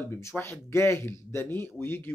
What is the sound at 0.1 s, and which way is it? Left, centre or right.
A man's voice, left.